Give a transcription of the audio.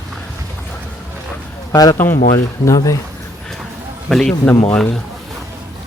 Para tong mall, no be? Maliit na mall.